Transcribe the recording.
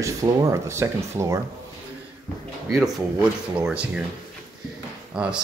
Floor, or the second floor. Beautiful wood floors here.